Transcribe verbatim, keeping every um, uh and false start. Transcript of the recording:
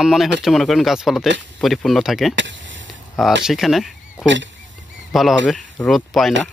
মানে হচ্ছে মনে করেন গাছপালাতে পরিপূর্ণ থাকে, আর সেখানে খুব ভালোভাবে রোদ পায় না।